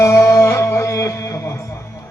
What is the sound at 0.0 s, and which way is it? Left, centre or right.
Music, left.